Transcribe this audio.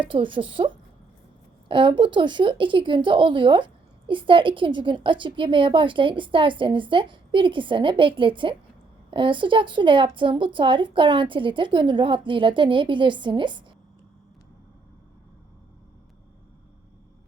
Turşusu. Bu turşu 2 günde oluyor. İster ikinci gün açıp yemeye başlayın, isterseniz de 1-2 sene bekletin. Sıcak suyla yaptığım bu tarif garantilidir. Gönül rahatlığıyla deneyebilirsiniz.